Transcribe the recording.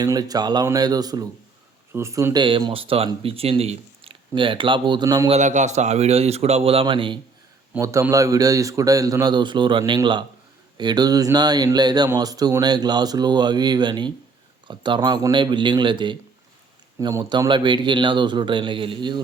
చాలా ఉన్నాయి దోస్తులు. చూస్తుంటే మస్తు అనిపించింది. ఇంకా ఎట్లా పోతున్నాం కదా, కాస్త ఆ వీడియో తీసుకుంటా పోదామని మొత్తంలో వీడియో తీసుకుంటా వెళ్తున్నా దోస్తులు. రన్నింగ్లా ఎటు చూసినా ఇండ్లు అయితే మస్తు ఉన్నాయి, గ్లాసులు అవి ఇవి అని ఖతర్నాక్ ఉన్నాయి బిల్డింగ్లు అయితే. ఇంకా మొత్తంలో బయటికి వెళ్ళినా దోస్తులు ట్రైన్లోకి వెళ్ళి.